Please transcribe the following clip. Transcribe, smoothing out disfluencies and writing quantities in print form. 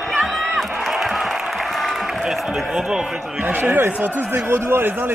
Ils sont des gros doigts en fait. Ah, je te jure, ils sont tous des gros doigts les uns les